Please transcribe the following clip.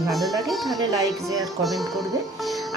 ভালো লাগে তাহলে like, share, comment করবে।